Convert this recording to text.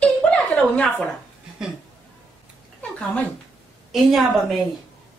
Wo le y'a kɛla wo n y'a fɔ la. K'a man ɲi. I ɲa ba mɛn ye.